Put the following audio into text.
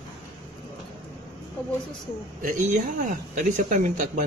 Kau bawa susu? Eh, iya. Tadi siapa yang minta?